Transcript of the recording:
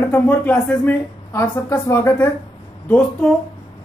Ranthambore classes में आप सबका स्वागत है। दोस्तों,